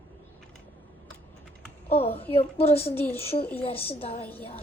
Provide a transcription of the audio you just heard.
Oh yok, burası değil. Şu ilerisi daha iyi.